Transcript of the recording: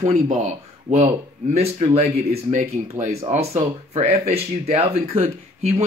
20 ball. Well, Mr. Legette is making plays. Also, for FSU, Dalvin Cook, he went